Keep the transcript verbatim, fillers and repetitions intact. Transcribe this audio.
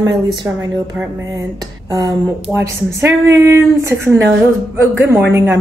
My lease for my new apartment. Um, watched some sermons, took some notes. It was a good morning. I'm